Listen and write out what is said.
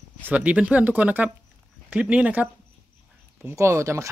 สวัสดีเพื่อนๆทุกคนนะครับ คลิปนี้นะครับ ผมก็จะมา